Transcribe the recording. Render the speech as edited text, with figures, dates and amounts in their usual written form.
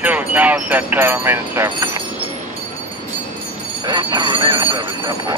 2, acknowledge that, remain in service. A2, remain in service, 10-4.